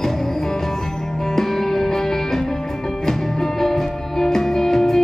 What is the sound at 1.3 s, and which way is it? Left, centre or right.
Music, centre.